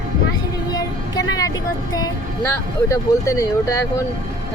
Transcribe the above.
মাসির বিয়ের কেনাকাটি করতে। না, ওটা বলতে নেই, ওটা এখন।